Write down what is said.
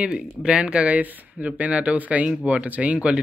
Brand का guys जो pen आता है उसका इंक बहुत अच्छा है, इंक क्वालिटी।